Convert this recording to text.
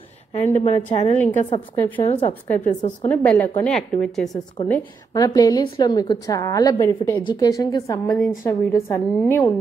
And మన channel ఇంకా subscribe చేసేసుకుని బెల్ ఐకాన్ని యాక్టివేట్ చేసేసుకోండి. మన ప్లేలిస్ట్లో మీకు చాలా బెనిఫిట్ ఎడ్యుకేషన్కి సంబంధించిన వీడియోస్ అన్నీ ఉన్నాయి.